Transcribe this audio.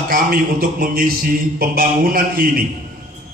Kami untuk mengisi pembangunan ini.